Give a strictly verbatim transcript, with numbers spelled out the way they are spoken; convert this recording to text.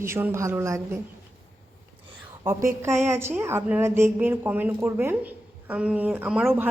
ভীষণ ভালো লাগবে। অপেক্ষায় আছি, আপনারা দেখবেন, কমেন্ট করবেন। আমি আমারও ভালো।